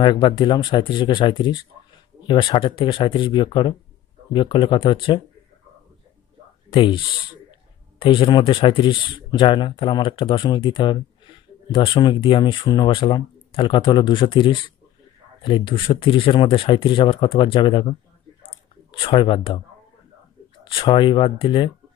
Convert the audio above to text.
একবার দিলাম 37-কে 37। এবার 60-এর থেকে 37 বিয়োগ করো, বিয়োগ করলে কত হচ্ছে? 23। 23-এর মধ্যে 37 যায় না, তাহলে আমার একটা দশমিক দিতে হবে। দশমিক দিয়ে আমি শূন্য বসালাম, তাহলে কত হলো? 230। তাহলে 230-এর মধ্যে 37 আবার কতবার যাবে দেখো, 6 বার দাও। 6 বার দিলে।